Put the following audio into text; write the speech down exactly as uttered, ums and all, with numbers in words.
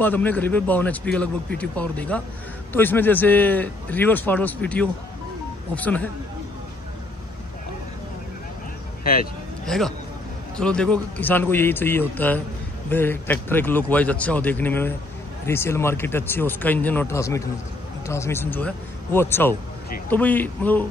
बात हमने करीब बावन एच पी के लगभग P T O power देगा। तो इसमें जैसे reverse forward P T O option है? है जी। हैगा। चलो देखो, किसान को यही चाहिए होता है भाई, ट्रैक्टर एक लुक वाइज अच्छा हो देखने में, रीसेल मार्केट अच्छी हो, उसका इंजन और ट्रांसमिशन ट्रांसमिशन जो है वो अच्छा हो। तो भाई मतलब।